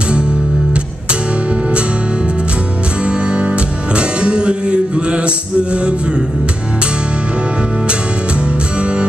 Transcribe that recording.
I can weigh a glass slipper.